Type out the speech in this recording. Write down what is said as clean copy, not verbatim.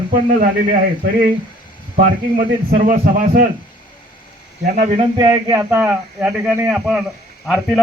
संपन्न झालेली आहे. तरी पार्किंगमधील सर्व सभासद यांना विनंती आहे की आता या ठिकाणी आपण आरतीला.